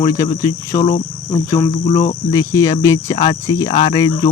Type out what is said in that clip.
মরে যাবে। তো চলো জম্বিগুলো দেখি বেঁচে আছে কি। আর এই।